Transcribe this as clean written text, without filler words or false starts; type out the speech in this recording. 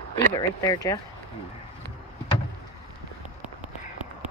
Leave it right there, Jeff.